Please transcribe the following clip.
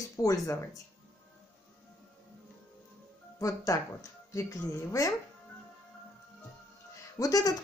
Использовать. Вот так вот приклеиваем. Вот этот